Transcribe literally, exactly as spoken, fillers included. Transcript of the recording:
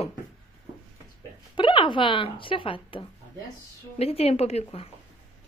Aspetta. Brava! Ce l'hai fatto. Adesso. Mettiti un po' più qua.